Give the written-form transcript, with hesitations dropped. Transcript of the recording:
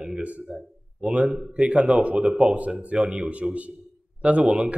一个时代，我们可以看到佛的报身，只要你有修行。但是我们看。